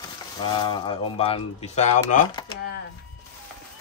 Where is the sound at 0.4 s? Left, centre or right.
Centre.